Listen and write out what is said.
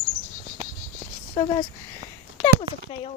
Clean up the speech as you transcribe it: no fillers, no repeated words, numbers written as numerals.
So guys, that was a fail.